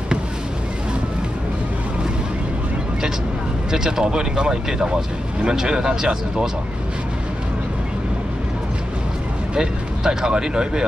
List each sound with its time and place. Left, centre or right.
3.7 s speech: centre
9.6 s speech: centre